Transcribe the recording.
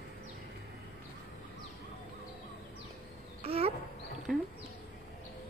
Up. Up.